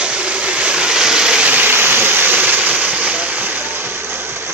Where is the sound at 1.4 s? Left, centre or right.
Right.